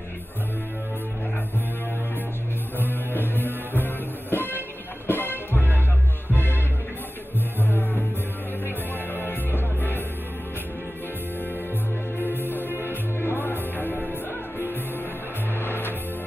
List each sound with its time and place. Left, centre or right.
3.1 s music: left
7.6 s music: left
12.2 s music: left
15.6 s music: left